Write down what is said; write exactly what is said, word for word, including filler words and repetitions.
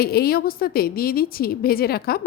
এই অবস্থাতে দিয়ে দিচ্ছি ভেজে রাখা।